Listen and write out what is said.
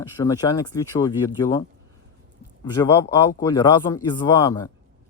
Що начальник слідчого відділу вживав алкоголь разом із вами.